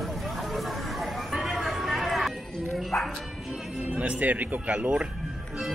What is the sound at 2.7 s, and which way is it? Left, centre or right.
Bow-wow, centre.